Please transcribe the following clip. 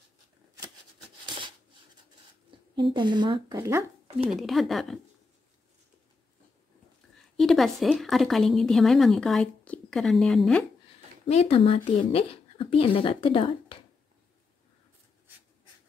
එතන මාක් කරලා මේ විදිහට හදාගන්න. ඊට පස්සේ අර කලින් විදිහමයි මම ඒක ආයෙ කරන්න යන්නේ. මේ තමා තියෙන්නේ අපි ඇඳගත්ත ඩාට්.